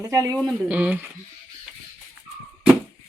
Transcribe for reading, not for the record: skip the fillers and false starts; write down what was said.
ചളി പോകുന്നുണ്ട്.